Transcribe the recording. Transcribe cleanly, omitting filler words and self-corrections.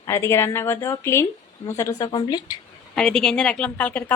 আর এদিকে রান্নাঘর দেওয়া ক্লিন, মোছা টোছা কমপ্লিট। আর এদিকে এনে রাখলাম কালকের।